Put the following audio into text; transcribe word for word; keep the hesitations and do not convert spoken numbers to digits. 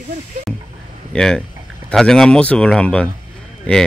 예, 다정한 모습을 한번, 예.